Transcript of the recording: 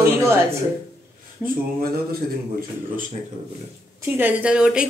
দইও আছে। শুভময়দাও তো সেদিন বলছিল রোশনি খাবে বলে। ঠিক আছে, তাহলে ওটাই।